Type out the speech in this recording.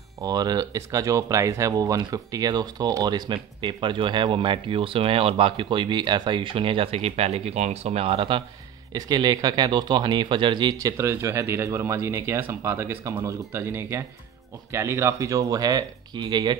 और इसका जो प्राइस है वो 150 है दोस्तों। और इसमें पेपर जो है वो मैट यूज़ हुए हैं और बाकी कोई भी ऐसा इशू नहीं है जैसे कि पहले की कॉमिक्सों में आ रहा था। इसके लेखक हैं दोस्तों हनीफ अजहर जी, चित्र जो है धीरज वर्मा जी ने किया है, संपादक इसका मनोज गुप्ता जी ने किया है और कैलीग्राफी जो वो है की गई है।